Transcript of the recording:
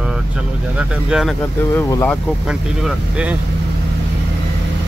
चलो ज़्यादा टाइम ज़ाया न करते हुए व्लॉग को कंटिन्यू रखते हैं।